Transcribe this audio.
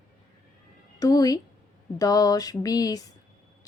Tui 10, 20,